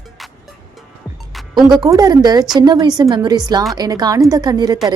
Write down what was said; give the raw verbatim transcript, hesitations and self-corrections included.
உங்க கூட இருந்த சின்ன வயசு மெமரிஸ்லாம் எனக்கு ஆனந்த கண்ணீரை தருது.